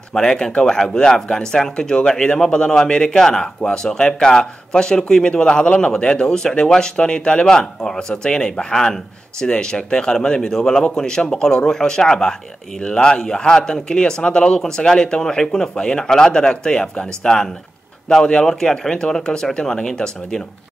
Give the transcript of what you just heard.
Maraykanka waxaa gudaha Afghanistan ka jooga ciidamo badan oo Amerikaan ah, kuwaasoo qayb ka ah fashil ku yimid wadahadallo nabadeed oo u socday Washington iyo Taalibaan oo codsatay inay baxaan. Sida ay sheegtay Qaramada Midoobay, 2500 oo ruux oo shacab ah ilaa iyo haatan keliya sanadda 2019 waxay ku nafwaayeen colaadda raagtay ee Afghanistan. Daawadayaal, warkii aad xubinta wararka la socoteen waa naga intaas. Nabadino.